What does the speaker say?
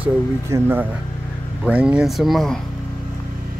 So we can bring in some more.